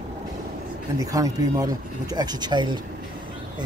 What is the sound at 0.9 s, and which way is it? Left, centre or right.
Speech, centre.